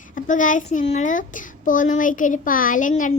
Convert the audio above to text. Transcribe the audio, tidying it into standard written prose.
അപ്പോൾ ഗായ്സ്, ഞങ്ങൾ പോകുന്ന വഴിക്ക് ഒരു പാലം.